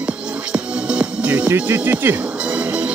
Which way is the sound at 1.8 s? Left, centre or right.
Right.